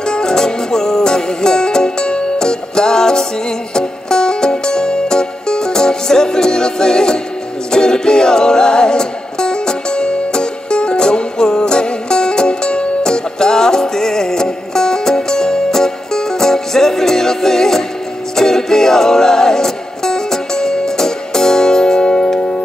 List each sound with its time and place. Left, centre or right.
0.0 s music: centre